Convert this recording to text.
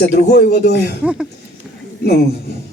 Другою водою. Ну,